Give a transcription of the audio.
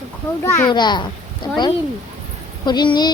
ঘোড়া। ঘোড়া। তারপর? হরিণ। হরিণী।